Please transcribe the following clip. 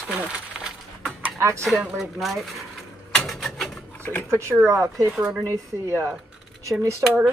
Going to accidentally ignite. So you put your paper underneath the chimney starter.